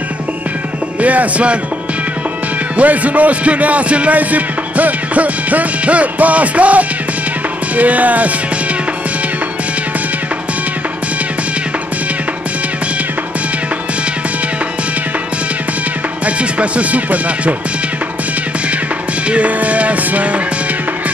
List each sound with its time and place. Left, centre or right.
1.0 s speech: right
2.8 s speech: right
4.1 s music: right
16.3 s speech: right
19.2 s music: right